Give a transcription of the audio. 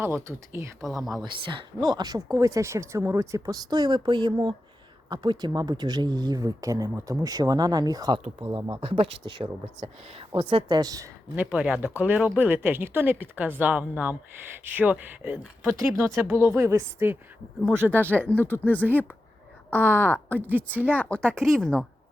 Тут і поламалося. Ну, а шовковиця ще в цьому році постоїмо, поїмо, а потім, мабуть, вже її викинемо, тому що вона нам і хату поламала. Бачите, що робиться? Оце теж непорядок. Коли робили, теж ніхто не підказав нам, що потрібно це було вивести, може, даже, ну тут не згиб, а від ціля отак рівно.